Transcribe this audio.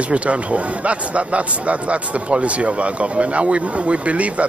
Is returned home. That's the policy of our government, and we believe that.